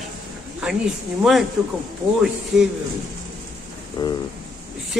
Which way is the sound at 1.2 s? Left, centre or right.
Centre.